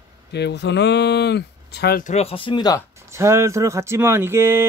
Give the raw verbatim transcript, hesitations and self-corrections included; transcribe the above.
예, 우선은 잘 들어갔습니다. 잘 들어갔지만 이게